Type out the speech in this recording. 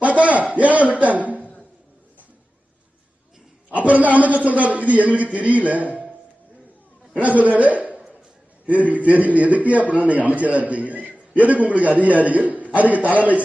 பார்த்தா ஏலம் விட்டாங்க. அப்புறம் தான் அமைச்சர் சொல்றாரு, இது எங்களுக்கு தெரியல. என்ன சொல்றாரு? எங்களுக்கு தெரியல. எதுக்கே அப்படின்னா நீங்க அமைச்சரா இருக்கீங்க, எதுக்கு உங்களுக்கு அதிகாரிகள், அதுக்கு தலைமை?